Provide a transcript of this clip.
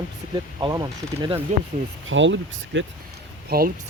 Bisiklet alamam. Çünkü neden biliyor musunuz? Pahalı bir bisiklet. Pahalı.